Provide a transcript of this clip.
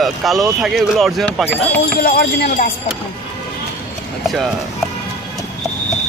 কালো থাকে ওগুলো অরিজিনাল পাখি না? ওইগুলো অরিজিনাল গাছ পাখি। আচ্ছা।